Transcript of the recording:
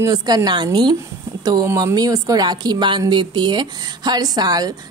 उसका नानी, तो मम्मी उसको राखी बांध देती है हर साल।